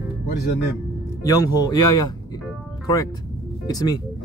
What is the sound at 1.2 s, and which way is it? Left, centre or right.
Speech, centre.